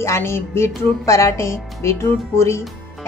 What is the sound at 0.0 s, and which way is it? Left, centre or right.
A woman's voice, left.